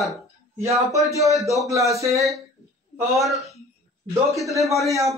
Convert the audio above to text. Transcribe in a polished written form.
यहाँ पर जो है दो ग्लास है और दो कितने बार यहाँ।